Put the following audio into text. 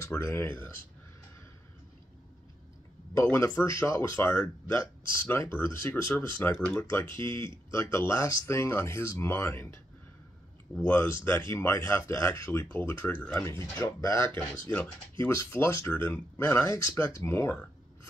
Expert in any of this. But when the first shot was fired, that sniper, the Secret Service sniper, looked like the last thing on his mind was that he might have to actually pull the trigger. I mean, he jumped back and was, you know, he was flustered. And man, I expect more.